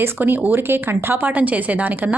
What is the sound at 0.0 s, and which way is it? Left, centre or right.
A woman's voice, right.